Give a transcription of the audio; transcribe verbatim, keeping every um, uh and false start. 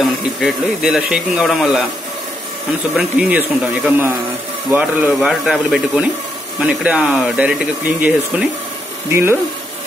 మనకి ఈ ప్లేట్లు ఇది ఇలా షేకింగ్ అవడం వల్ల మనం శుభ్రం క్లీన్ చేసుకుంటాం. ఇక మా వాటర్ వాటర్ ట్యాప్లు పెట్టుకొని మనం ఇక్కడ డైరెక్ట్గా క్లీన్ చేసేసుకుని దీనిలో.